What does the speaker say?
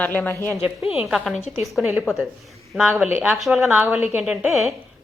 మహి అని చెప్పి ఇంకా అక్కడి నుంచి తీసుకుని వెళ్ళిపోతుంది నాగవల్లి. యాక్చువల్గా నాగవల్లికి ఏంటంటే